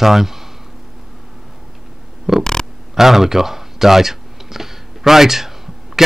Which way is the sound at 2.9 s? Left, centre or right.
Centre.